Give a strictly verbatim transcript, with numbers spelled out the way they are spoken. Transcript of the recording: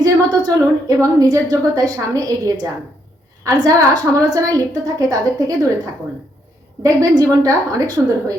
নিজের মতো চলুন এবং নিজের যোগ্যতায় সামনে এগিয়ে যান। আর যারা সমালোচনায় লিপ্ত থাকে তাদের থেকে দূরে থাকুন, দেখবেন জীবনটা অনেক সুন্দর হয়ে।